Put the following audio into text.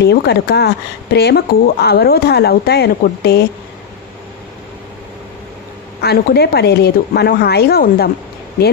లేవు కనుక ప్రేమకు అవరోధాలవుతాయనుకుంటే అనుకునే పనే లేదు. మనం హాయిగా ఉందాం. నేను.